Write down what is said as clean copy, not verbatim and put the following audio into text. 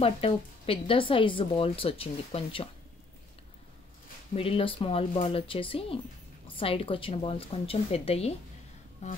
But పెద్ద size balls వచ్చింది కొంచెం. మిడిల్లో స్మాల్ బాల్ వచ్చేసి సైడ్కి వచ్చిన బాల్స్ కొంచెం పెద్దయి.